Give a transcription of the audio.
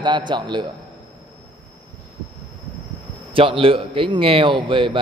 Ta chọn lựa. Chọn lựa cái nghèo về.